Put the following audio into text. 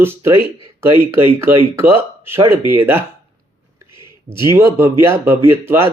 સ્ત્રૈ કઈ કઈ કઈ ક ષડભેદા. જીવ ભવ્યા ભવ્યત્વા.